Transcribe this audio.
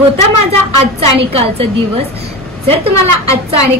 होता माझा आजचा आणि कालचा दिवस. जर तुम्हाला आजचा आणि